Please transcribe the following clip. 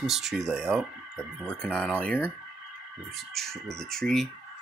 Christmas tree layout I've been working on all year. Here's the tree.